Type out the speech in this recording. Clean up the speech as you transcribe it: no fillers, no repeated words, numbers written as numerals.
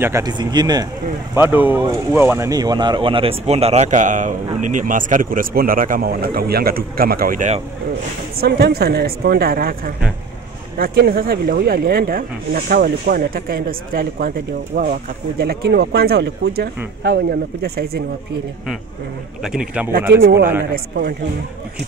Nyakati zingine bado huwa wanani wana respond haraka, nini, maaskari kurespond haraka ama wanakawianga tu kama kawaida yao? Sometimes anarespond haraka. Lakini sasa vile huyu alienda, inakaa walikuwa wanataka aende hospitali kwanza ndio wao wakakuja, lakini wa kwanza walikuja, hao wenye wamekuja saizi ni wa pili. Lakini kitambo wana respond Lakini huwa haraka. Wanarespond.